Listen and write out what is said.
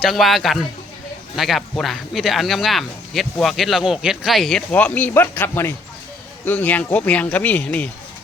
จังว่ากัน นะครับพูนะมีแต่อันงามๆเห็ดปวกเห็ดละโงกเห็ดไข่เห็ดเพาะมีเบิดครับมื้อนี้ อึ่งแหงกบแหงก็มีนี่